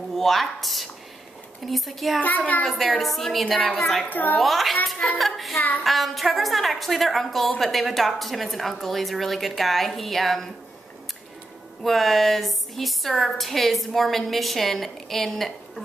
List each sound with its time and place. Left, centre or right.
0.1 s a woman's voice: centre
2.2 s a child's voice: left
2.6 s a woman's voice: centre
4.0 s a child's voice: left
4.4 s a woman's voice: centre
5.1 s child singing: centre
5.9 s a woman's voice: centre
11.8 s a woman's voice: centre